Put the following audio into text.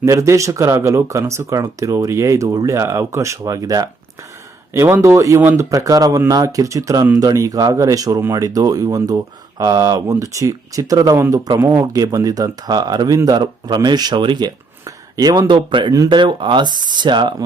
ನಿರ್ದೇಶಕರಾಗಲು ಕನಸು ಕಾಣುತ್ತಿರುವವರಿಗೆ ಇದು ಒಳ್ಳೆಯ ಅವಕಾಶವಾಗಿದೆ. ಈ ಒಂದು ಪ್ರಕಾರವನ್ನ ಕಿರುಚಿತ್ರ ನೋಂದಣಿ ಈಗಾಗಲೇ ಶುರು ಮಾಡಿದ್ದು, ಈ ಒಂದು ಚಿತ್ರದ ಒಂದು ಪ್ರಮೋಗೆ ಬಂದಿದ್ದಂತಹ ಅರವಿಂದ್ ರಮೇಶ್ ಅವರಿಗೆ ಈ ಒಂದು ಪೆನ್ಡ್ರೈವ್ ಹಾಸ್ಯ.